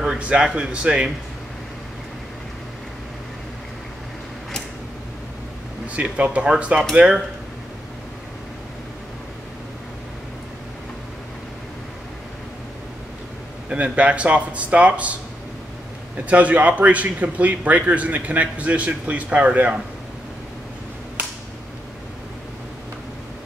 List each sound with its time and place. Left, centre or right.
0.0 s speech: centre
5.9 s a man's voice: right
13.7 s a man's voice: right
16.3 s a man's voice: right